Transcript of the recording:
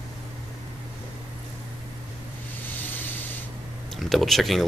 I'm double checking the